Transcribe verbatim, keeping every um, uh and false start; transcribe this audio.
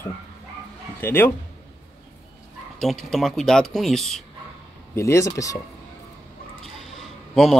Entendeu? Então tem que tomar cuidado com isso. Beleza, pessoal? Vamos lá.